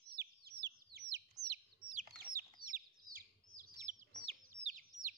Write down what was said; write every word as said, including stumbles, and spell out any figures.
(no speech)